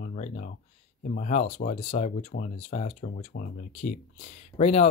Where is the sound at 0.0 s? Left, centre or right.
Left.